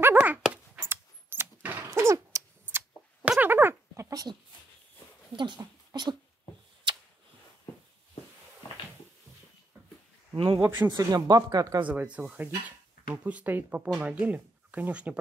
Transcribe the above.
Бабо! Иди. Давай, Бабо! Так, пошли. Идем сюда. Пошли. Ну, в общем, сегодня бабка отказывается выходить. Ну, пусть стоит, попону одели. В конюшне.